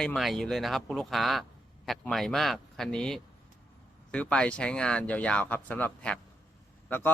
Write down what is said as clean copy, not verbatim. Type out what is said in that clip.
ใหม่ๆอยู่เลยนะครับคุณลูกค้าแท็กใหม่มากคันนี้ ซื้อไปใช้งานยาวๆครับสำหรับแท็ก แล้วก็